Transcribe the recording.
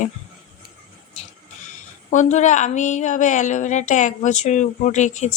বন্ধুরা, আমি এইভাবে অ্যালোভেরাটা 1 বছরের উপর রেখেছি।